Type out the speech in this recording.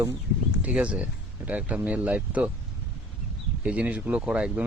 ঠিক আছে, এটা একটা মেয়ের লাইফ, তো এই জিনিসগুলো করা একদম।